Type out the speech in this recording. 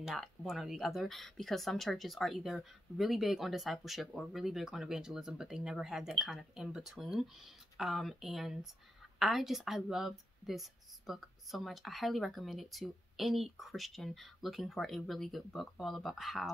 Not one or the other, because some churches are either really big on discipleship or really big on evangelism, but they never have that kind of in between. And I loved this book so much. I highly recommend it to any Christian looking for a really good book all about how